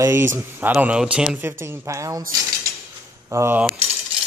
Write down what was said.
Weighs, I don't know, 10, 15 pounds.